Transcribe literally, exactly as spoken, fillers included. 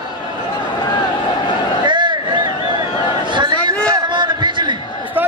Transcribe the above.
सलीम पहलवान बिजली।